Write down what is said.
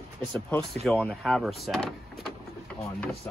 It's supposed to go on the haversack on this side.